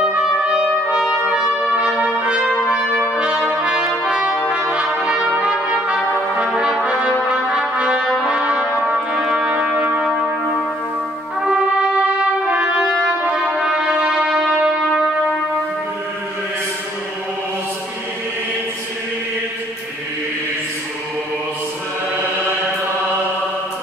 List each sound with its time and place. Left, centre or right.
0.0 s trumpet: centre
2.0 s trumpet: centre
3.4 s brass instrument: centre
8.3 s music: centre
9.1 s music: centre
11.4 s trumpet: centre